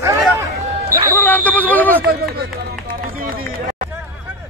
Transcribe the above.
आराम से बस बस बस।